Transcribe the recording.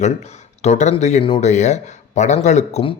தொடர்ந்து என்னுடைய படங்களுக்கும்.